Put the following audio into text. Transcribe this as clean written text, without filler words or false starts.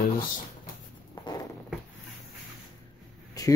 Is